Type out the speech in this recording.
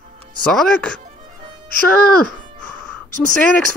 Sonic? Sure. Some Sanics.